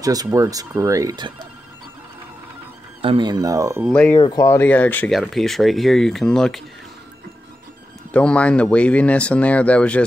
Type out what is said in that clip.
Just works great. I mean, the layer quality, I actually got a piece right here. You can look. Don't mind the waviness in there. That was just